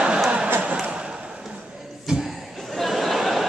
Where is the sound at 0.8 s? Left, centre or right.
Right.